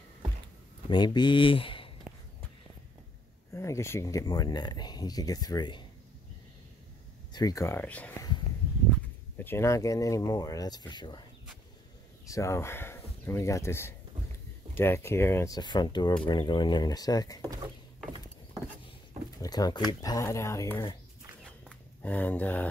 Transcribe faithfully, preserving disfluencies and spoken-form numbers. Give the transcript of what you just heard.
Maybe, I guess you can get more than that. You could get three. Three cars. But you're not getting any more, that's for sure. So, and we got this deck here. That's the front door. We're gonna go in there in a sec. Got a concrete pad out here. And, uh,